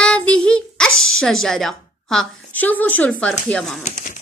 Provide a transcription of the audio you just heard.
هذه الشجرة. ها شوفوا شو الفرق يا ماما.